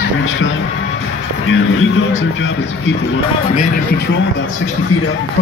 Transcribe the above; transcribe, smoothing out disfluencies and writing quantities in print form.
Each time. And the lead dogs, their job is to keep the command and control about 60 feet out in front.